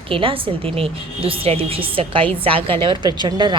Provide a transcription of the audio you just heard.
केला असेल तिने. दुसऱ्या दिवशी सकाळी जाग आल्यावर प्रचंड.